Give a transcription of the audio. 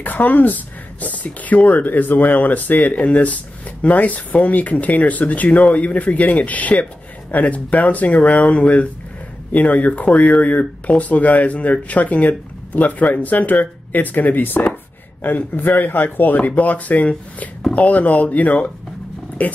Comes secured, is the way I want to say it, in this nice foamy container so that you know even if you're getting it shipped and it's bouncing around with, you know, your courier, your postal guys, and they're chucking it left, right, and center, it's going to be safe. And very high quality boxing. All in all, you know, it's